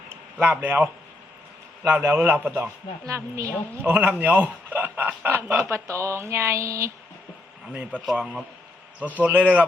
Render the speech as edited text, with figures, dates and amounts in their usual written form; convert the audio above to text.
ลาบแล้ว ลาบแล้วหรือลาบปลาตอง ลาบเหนียว โอ้ลาบเหนียว ลาบเหนียวปลาตองใหญ่ อันนี้ปลาตองครับ สดๆเลยเลยครับ